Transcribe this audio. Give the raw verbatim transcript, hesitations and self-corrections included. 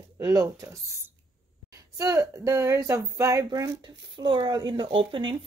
Lotus. So there's a vibrant floral in the opening.